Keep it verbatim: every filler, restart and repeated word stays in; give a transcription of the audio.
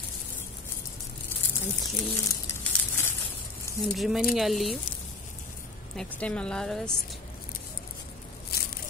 And three. And remaining I'll leave. Next time I'll harvest.